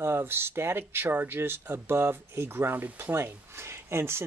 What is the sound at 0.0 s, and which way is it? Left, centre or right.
Speech, right.